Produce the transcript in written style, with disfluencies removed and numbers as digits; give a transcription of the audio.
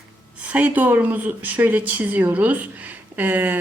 Sayı doğrumuzu şöyle çiziyoruz.